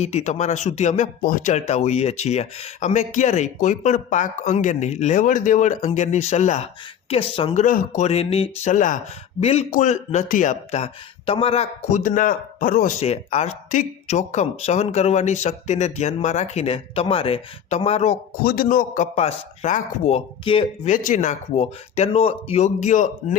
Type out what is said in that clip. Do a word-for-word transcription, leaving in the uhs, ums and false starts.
તમારા સુધી અમે પહોંચાડતા હોઈએ છીએ. અમે ક્યારેય કોઈપણ પાક અંગેની લેવડ દેવડ અંગેની સલાહ કે સંગ્રહખોરીની સલાહ બિલકુલ નથી આપતા. તમારા ખુદના ભરોસે આર્થિક જોખમ સહન કરવાની શક્તિને ધ્યાનમાં રાખીને તમારે તમારો ખુદનો કપાસ રાખવો કે વેચી નાખવો તેનો યોગ્ય.